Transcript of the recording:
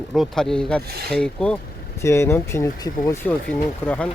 로타리가 돼 있고 뒤에는 비닐 피복을 씌울 수 있는 그러한.